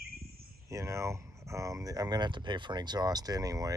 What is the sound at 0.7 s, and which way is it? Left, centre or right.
Speech, centre.